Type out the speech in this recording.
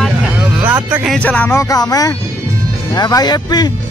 रात तक यहीं चलाना काम है। मैं भाई हैप्पी।